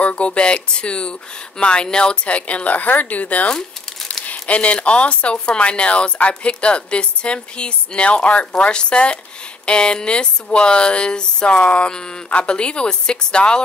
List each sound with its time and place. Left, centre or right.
0.0 s speech: left
3.5 s crumpling: centre
4.3 s speech: left